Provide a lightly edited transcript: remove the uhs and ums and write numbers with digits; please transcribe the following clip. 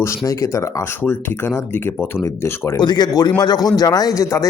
রোশনাইকে তার আসল ঠিকানার দিকে পথনির্দেশ করেন। ওদিকে গরিমা যখন জানায় যে তাদের